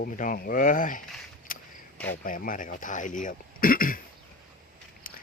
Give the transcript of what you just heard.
พี่น้องเอ้ย ออกไปมาแต่เขาทายเลยครับ